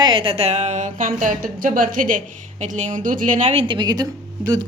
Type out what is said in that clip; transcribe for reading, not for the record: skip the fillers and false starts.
હતા કામ તો જબર થઈ જાય, એટલે હું દૂધ લઈને આવીને તે મેં કીધું દૂધ.